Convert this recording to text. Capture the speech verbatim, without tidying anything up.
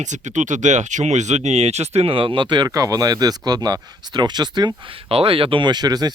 Принципі, тут іде чомусь з однієї частини, на, на Т Р К вона йде складна з трьох частин, але я думаю, що різниця.